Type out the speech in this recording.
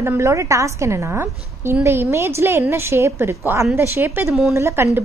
நம்மளோட டாஸ்க் என்னன்னா, இந்த இமேஜில் என்ன ஷேப் இருக்கோ அந்த ஷேப் இது மூணுல.